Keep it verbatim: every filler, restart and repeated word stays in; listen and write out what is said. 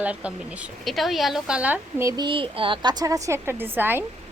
Colour combination, এটাও yellow colour, maybe কাছাকাছি একটা ডিজাইন।